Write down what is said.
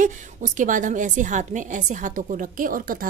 उसके बाद हम ऐसे हाथ में ऐसे हाथों को रख के और कथा।